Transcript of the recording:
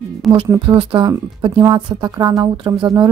Можно просто подниматься так рано утром из одной.